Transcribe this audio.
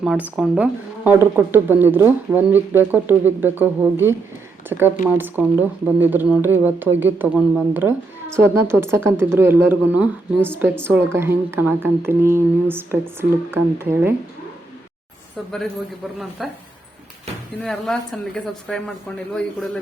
ಮಾಡಿಸ್ಕೊಂಡು ಆರ್ಡ್ರ್ ಕೊಟ್ಟು ಬಂದಿದ್ರು. 1 ವೀಕ್ ಬೇಕೋ 2 ವೀಕ್ ಬೇಕೋ ಹೋಗಿ ಚೆಕಪ್ ಮಾಡಿಸ್ಕೊಂಡು ಬಂದಿದ್ರು ನೋಡ್ರಿ. ಇವತ್ತು ಹೋಗಿ ತೊಗೊಂಡು ಬಂದರು. ಸೊ ಅದನ್ನ ತೋರ್ಸಕ್ಕಂತಿದ್ರು ಎಲ್ಲರಿಗೂ, ನ್ಯೂ ಸ್ಪೆಕ್ಸ್ ಒಳಗೆ ಹೆಂಗೆ ಕಾಣಕಂತೀನಿ, new specs look ಅಂಥೇಳಿ. ಸೊ ಬರ್ರಿ, ಹೋಗಿ ಬರೋಣಂತ. ಇನ್ನು ಎಲ್ಲ ಚಾನಲ್ಗೆ ಸಬ್ಸ್ಕ್ರೈಬ್ ಮಾಡ್ಕೊಂಡಿಲ್ವೋ, ಈ ಕೂಡಲೇ.